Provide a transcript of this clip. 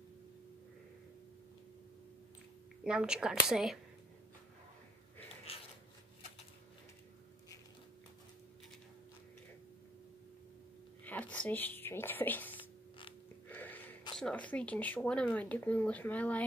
Now what you gotta say? I have to say straight face. It's not freaking sure. What am I doing with my life?